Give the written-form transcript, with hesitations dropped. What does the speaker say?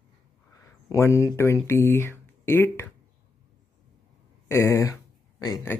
128. I